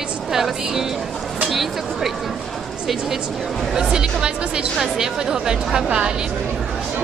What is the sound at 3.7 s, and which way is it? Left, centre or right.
A woman's voice, centre.